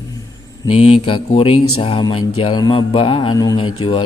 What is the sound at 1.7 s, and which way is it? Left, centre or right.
A man's voice, left.